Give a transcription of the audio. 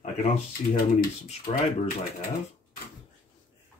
I can also see how many subscribers I have.